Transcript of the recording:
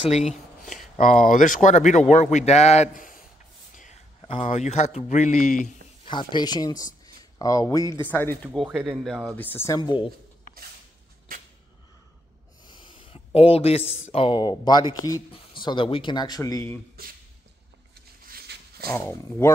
There's quite a bit of work with that. You have to really have patience. We decided to go ahead and disassemble all this body kit so that we can actually work.